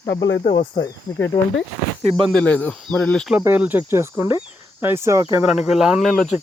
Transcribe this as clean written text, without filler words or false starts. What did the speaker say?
డబ్బులు అయితే వస్తాయి. మీకు ఎటువంటి ఇబ్బంది లేదు. మరి లిస్టులో పేర్లు చెక్ చేసుకోండి. రైతు సేవా కేంద్రానికి వెళ్ళి ఆన్లైన్లో చెక్.